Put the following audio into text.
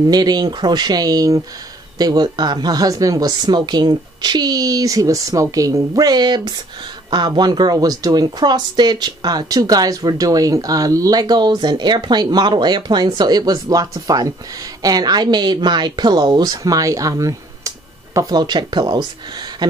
Knitting, crocheting. They were her husband was smoking cheese. He was smoking ribs. One girl was doing cross stitch. Two guys were doing Legos and model airplanes. So it was lots of fun. And I made my pillows, my buffalo check pillows. I